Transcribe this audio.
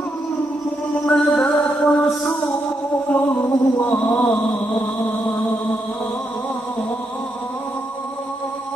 رسول الله.